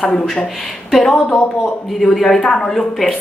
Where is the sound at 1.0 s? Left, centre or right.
Centre.